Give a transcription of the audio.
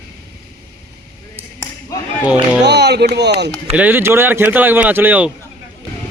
Ball, good ball. এটা যদি জোরে আর খেলতে লাগবে না, চলে যাও।